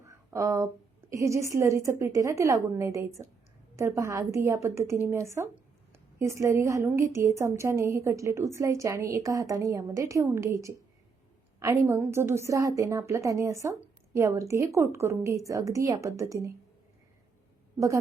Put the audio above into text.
हे जे स्लरीचं पीठ आहे ना ते लागून नाही द्यायचं. तर पहा, अगदी या पद्धतीने मी असं ही स्लरी घालून घेते. चमच्याने हे कटलेट उचलायचे आणि एका हाताने यामध्ये ठेवून घ्यायचे आणि मग जो दुसरा हात आहे ना आपला त्याने असं यावरती हे कोट करून घ्यायचं अगदी या पद्धतीने. बघा.